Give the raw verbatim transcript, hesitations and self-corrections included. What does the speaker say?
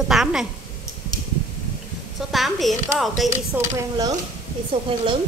Tám này. Số tám thì em có cây i sô khoen lớn, i sô khoen lớn.